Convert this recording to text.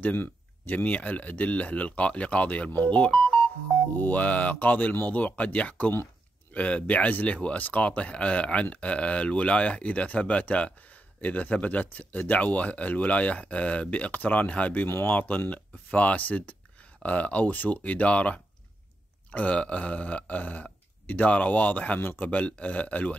جميع الأدلة لقاضي الموضوع، وقاضي الموضوع قد يحكم بعزله وأسقاطه عن الولاية إذا ثبتت دعوة الولاية باقترانها بمواطن فاسد أو سوء إدارة واضحة من قبل الولي.